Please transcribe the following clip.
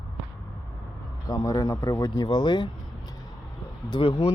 Камери на приводні вали. Двигун.